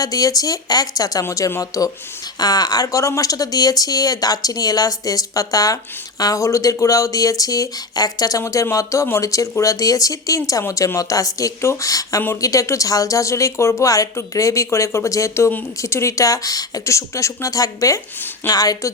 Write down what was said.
দিয়েছি 1 চা চামচের মতো। আর গরম মশলা তো দিয়েছি দারচিনি, এলাচ, তেজপাতা, হলুদের গুঁড়াও দিয়েছি 1 চা চামচের মতো, মরিচের গুঁড়া দিয়েছি 3 চামচের মতো। আজকে একটু মুরগিটা একটু ঝাল ঝালই করবো আর একটু গ্রেভি করে করবো, যেহেতু খিচুড়িটা একটু শুকনো শুকনো থাকবে আর একটু।